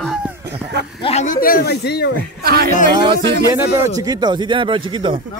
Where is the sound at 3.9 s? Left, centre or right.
Centre.